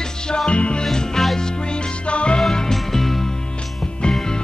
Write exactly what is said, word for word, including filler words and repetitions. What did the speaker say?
Chocolate ice cream store.